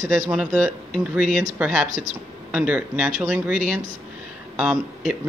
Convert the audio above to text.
As one of the ingredients, perhaps it's under natural ingredients. It